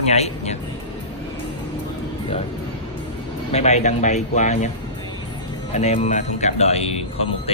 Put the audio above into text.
Nháy nha. Rồi. Máy bay đang bay qua nha. Anh em thông cảm đợi khoảng một tí.